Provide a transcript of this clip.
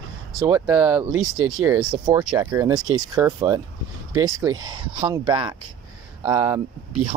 So what the Leafs did here is the forechecker, in this case Kerfoot, basically hung back behind.